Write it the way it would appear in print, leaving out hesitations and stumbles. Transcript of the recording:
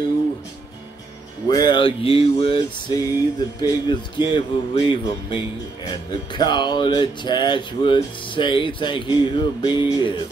Well, you would see the biggest giveaway for me, and the card attached would say thank you for being.